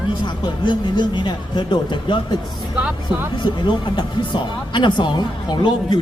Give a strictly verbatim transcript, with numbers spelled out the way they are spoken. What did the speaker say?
มีฉากเปิดเรื่องในเรื่องนี้เนี่ย เธอโดดจากยอดตึกสูงที่สุดในโลกอันดับที่สอง อันดับ สอง ของโลกอยู่